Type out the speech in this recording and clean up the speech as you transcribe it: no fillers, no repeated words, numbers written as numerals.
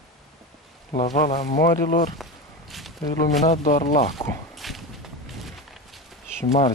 La Valea Morilor e iluminat doar lacul și.